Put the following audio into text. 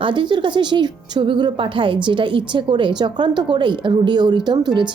আদিত্যর কাছে সেই ছবিগুলো পাঠায় যেটা ইচ্ছে করে চক্রান্ত করেই রুডি ও রিতম তুলেছে।